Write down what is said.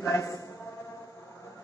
Nice.